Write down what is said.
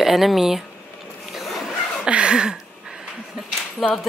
Enemy. Love.